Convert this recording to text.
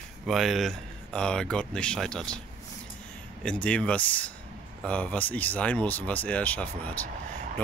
Weil Gott nicht scheitert in dem, was ich sein muss und was er erschaffen hat.